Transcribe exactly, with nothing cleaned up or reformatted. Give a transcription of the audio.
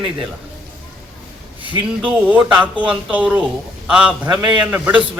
ಏನಿದೆಯಲ್ಲ, ಹಿಂದೂ ಓಟ್ ಹಾಕುವಂಥವರು ಆ ಭ್ರಮೆಯನ್ನು ಬಿಡಿಸ್ಬೇಕು.